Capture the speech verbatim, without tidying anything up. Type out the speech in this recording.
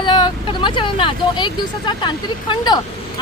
कर्मचाऱ्यांना जो एक दिवसाचा तांत्रिक खंड.